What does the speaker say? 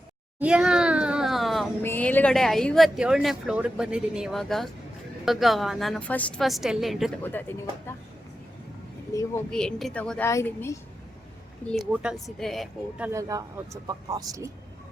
ಯಾ, ಮೇಲ್ಗಡೆ 57ನೇ ಫ್ಲೋರಿಗೆ ಬಂದಿದ್ದೀನಿ ಇವಾಗ. ಇವಾಗ ನಾನು ಫಸ್ಟ್ ಫಸ್ಟ್ ಎಲ್ಲಿ ಎಂಟ್ರಿ ತಗೋತಾ ಇದ್ದೀನಿ ಗೊತ್ತಾ? ಇಲ್ಲಿ ಹೋಗಿ ಎಂಟ್ರಿ ತಗೋತಾ ಇದ್ದೀನಿ. ಇಲ್ಲಿ ಹೋಟೆಲ್ಸ್ ಇದೆ. ಹೋಟೆಲೆಲ್ಲ ಒಂದು ಸ್ವಲ್ಪ ಕಾಸ್ಟ್ಲಿ.